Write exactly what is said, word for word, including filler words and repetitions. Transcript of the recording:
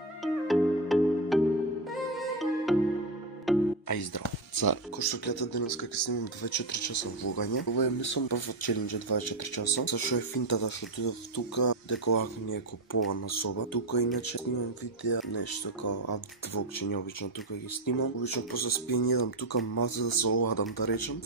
Ај здраво, цар. Кој што гледате, денеска ќе снимам дваесет и четири часа влогање. Ова е, мислам, прво челендж дваесет и четири часа. Зашо е финтата што дојдов тука, дека овака ми е ко повадна соба. Тука иначе снимам видеа, нешто као апдейт влогчиња, обично тука ги снимам. Обично после спиење идам тука малце да се оладам, да речем.